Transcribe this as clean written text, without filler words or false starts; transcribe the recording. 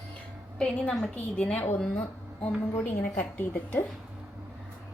അപ്പോൾ ഇനി നമുക്ക് ഇതിനെ ഒന്നും കൂടി ഇങ്ങനെ കട്ട് ചെയ്തിട്ട്.